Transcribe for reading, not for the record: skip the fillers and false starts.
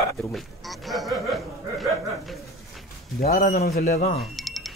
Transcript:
பெருமை. தியாகராஜனும் செல்லே தான்.